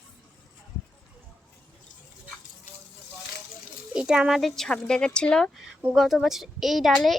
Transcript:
এটা আমাদের সবেদা গাছ ছিল গত বছর। এই ডালে।